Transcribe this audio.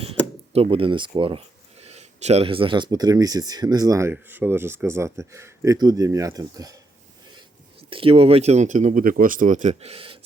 То буде не скоро. Черги зараз по 3 місяці. Не знаю, що даже сказати. І тут є м'ятинка. Такі витягнути, ну, буде коштувати.